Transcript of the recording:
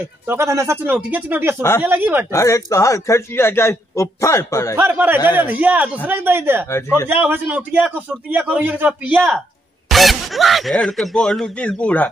तो का हमेशा चुनौतिया, चुनौतिया, सुरतिया लगी बाटे। अरे तोहार खेतिया जाए उफर पड़े। उफर पड़े, दे दे भैया, दूसरे के दे दे। खूब जाओ है चुनौतिया, खूब सुरतिया, खूब ये जो पिया। ढेर के बोलू जिन बूढ़ा।